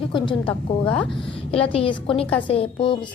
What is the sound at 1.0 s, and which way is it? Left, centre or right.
Speech, left.